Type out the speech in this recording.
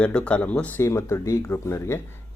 ಎರಡು column C ಮತ್ತು D ಗ್ರೂಪ್ನವರಿಗೆ.